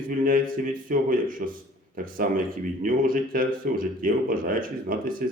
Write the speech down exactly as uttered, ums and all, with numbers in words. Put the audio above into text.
Звільняється від всього, якщо так само, як і від нього життя, всього життєво бажаючи знатися.